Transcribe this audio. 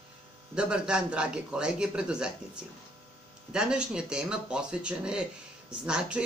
Dobar dan, drage kolege preduzetnici. Današnja tema posvećena je značaju